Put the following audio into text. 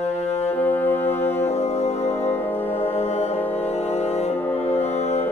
(no speech)